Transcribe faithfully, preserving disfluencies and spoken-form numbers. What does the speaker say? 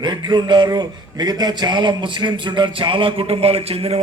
రెడ్లు ఉన్నారు, మిగతా చాలా ముస్లిమ్స్ ఉన్నారు, చాలా కుటుంబాలకు చెందిన.